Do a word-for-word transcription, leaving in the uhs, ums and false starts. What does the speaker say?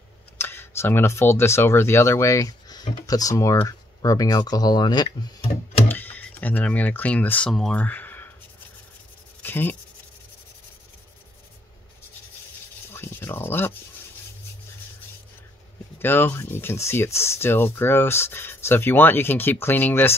So I'm gonna fold this over the other way, put some more rubbing alcohol on it, and then I'm gonna clean this some more. Okay, clean it all up. There you go. You can see it's still gross. So if you want, you can keep cleaning this.